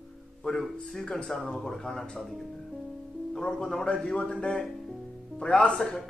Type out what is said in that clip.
ഒരു സീക്വൻസാണ് നമുക്കവിടെ കാണാൻ സാധിക്കുന്നത്. നമ്മളോർക്കും നമ്മുടെ ജീവിതത്തിന്റെ പ്രയാസ.